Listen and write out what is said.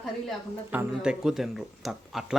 Curry లేకుండా అంత ఎక్కువ తినరు. అట్లా.